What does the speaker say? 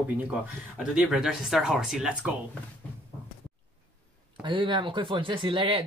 ꯇꯧꯕꯤꯅꯤꯀꯣ꯫ ꯑꯗꯨꯗꯤ brother sister ꯍꯧꯔꯁꯤ, let's GO. ꯑꯗꯨꯗꯤ ꯃꯌꯥꯝ ꯑꯩꯈꯣꯏ ꯐꯣꯟꯁꯦ ꯁꯤ ꯂꯩꯔꯦ꯫